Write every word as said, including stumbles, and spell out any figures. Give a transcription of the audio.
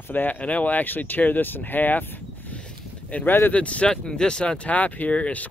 Of that, and I will actually tear this in half. And rather than setting this on top here and